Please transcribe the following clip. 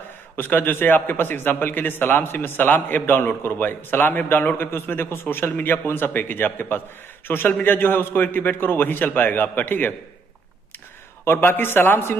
उसका जैसे आपके पास एग्जांपल के लिए सलाम सिम, सलाम ऐप डाउनलोड करो भाई, सलाम ऐप डाउनलोड करके उसमें देखो सोशल मीडिया कौन सा पैकेज है आपके पास, सोशल मीडिया जो है उसको एक्टिवेट करो, वही चल पाएगा आपका, ठीक है। और बाकी सलाम सिम।